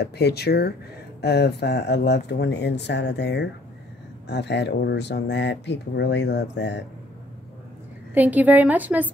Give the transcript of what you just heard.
A picture of a loved one inside of there. I've had orders on that. People really love that. Thank you very much, Miss.